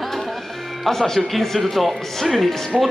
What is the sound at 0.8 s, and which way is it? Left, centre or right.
Speech, centre.